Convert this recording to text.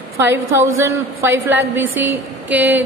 5000 5 lakh BC के।